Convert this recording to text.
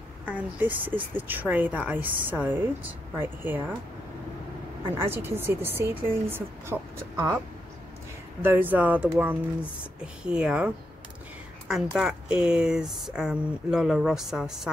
And this is the tray that I sowed right here. And as you can see, the seedlings have popped up. Those are the ones here. And that is Lollo Rossa.